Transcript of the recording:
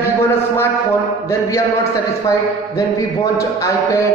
Given a smartphone, then we are not satisfied, then we want iPad.